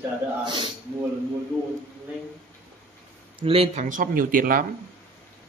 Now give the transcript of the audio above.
Chờ đợi mua là mua luôn lên. Lên thắng shop nhiều tiền lắm.